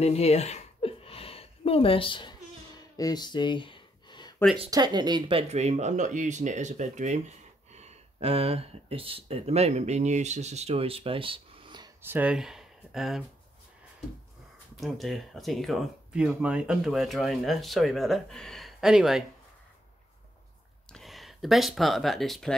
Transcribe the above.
In here, more mess, is the, well, it's technically the bedroom, but I'm not using it as a bedroom. It's at the moment being used as a storage space. So, oh dear, I think you've got a view of my underwear drying there. Sorry about that. Anyway, the best part about this place